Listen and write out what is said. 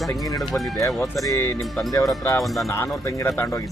ತೆಂಗಿನ ಗಿಡಕ್ಕೆ ಬಂದಿದ್ದೆ. ಹೋದ್ ಸರಿ ನಿಮ್ಮ ತಂದೆಯವ್ರ ಹತ್ರ ಒಂದು 400 ತೆಂಗಿನ ಗಿಡ ತಗೊಂಡೋಗಿದ್ದೆ.